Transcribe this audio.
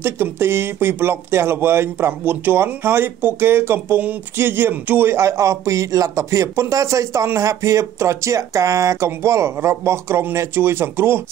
ទេចកំទីពីប្លុកផ្ទះល្វែង9ជាន់ ហើយពួកគេកំពុងព្យាយាមជួយឲ្យអស់ពីលទ្ធភាព ប៉ុន្តែសីតុណ្ហភាពត្រជាក់ការកង្វល់របស់ក្រុមអ្នកជួយសង្គ្រោះ។